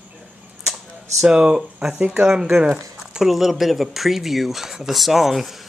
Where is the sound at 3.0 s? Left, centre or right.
Centre.